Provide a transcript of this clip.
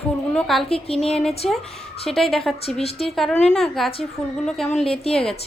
ফুলগুলো কালকে কিনে এনেছে, সেটাই দেখাচ্ছি। বৃষ্টির কারণে না গাছে ফুলগুলো কেমন লেতিয়ে গেছে।